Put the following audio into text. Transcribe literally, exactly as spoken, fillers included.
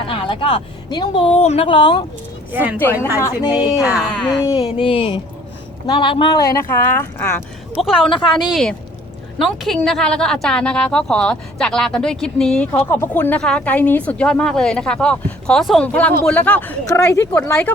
อ่าแล้วก็นี่น้องบูมนักร้องสุดเจ๋งนะคะนี่นี่นี่ น่ารักมากเลยนะคะอ่าพวกเรานะคะนี่ น้องคิงนะคะ แล้วก็อาจารย์นะคะก็ขอจากลากันด้วยคลิปนี้ ขอขอบพระคุณนะคะ ไกด์นี้สุดยอดมากเลยนะคะ ก็ขอส่งพลังบุญแล้วก็ใครที่กดไลค์ก็